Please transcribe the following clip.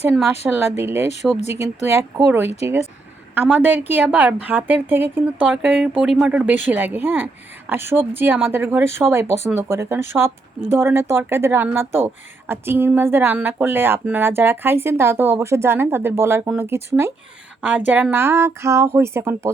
মাশাল্লাহ দিলে সবজি কিন্তু এক করই, ঠিক আছে। আমাদের কি আবার ভাতের থেকে কিন্তু তরকারির পরিমাণটা বেশি লাগে, হ্যাঁ। আর সবজি আমাদের ঘরে সবাই পছন্দ করে, কারণ সব ধরনের তরকারি রান্না তো। আর চিংড়ি মাছ দিয়ে রান্না করলে আপনারা যারা খাইছেন তারা তো অবশ্যই জানেন, তাদের বলার কোনো কিছু নাই। আর যারা না খাওয়া হয়েছে এখন।